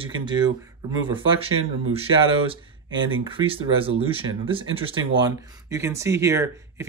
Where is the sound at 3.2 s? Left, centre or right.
Centre.